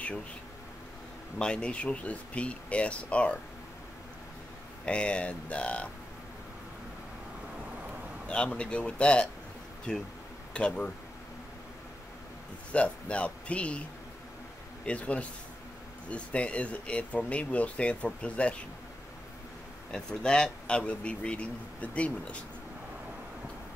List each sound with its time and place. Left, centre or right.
1.4 s speech: centre
4.8 s speech: centre
8.3 s speech: centre
12.7 s speech: centre
14.9 s a man's voice: centre
19.9 s speech: centre